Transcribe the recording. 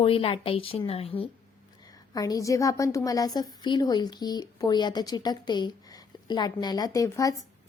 पोळी लाटायची नाही. आणि जेव्हा पण तुम्हाला असं फील होईल की पोळी आता चिटकते लाटण्याला, तेव्हाच.